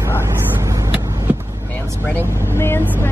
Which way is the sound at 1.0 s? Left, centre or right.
Right.